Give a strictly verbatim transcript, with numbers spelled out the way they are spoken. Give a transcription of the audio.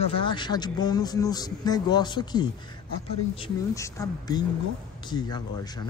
Vai achar de bom nos, nos negócios aqui. Aparentemente tá bem ok a loja, né?